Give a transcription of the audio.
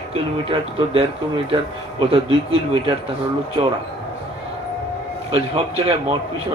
Kilometre, কোথাও 1.5 kilometre, কোথাও 2 kilometre তার হলো চড়া। সব জায়গায় মঠ।